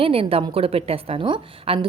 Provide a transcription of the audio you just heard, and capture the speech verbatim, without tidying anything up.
నేను దమ్ కూడా పెట్టేస్తాను. అందు.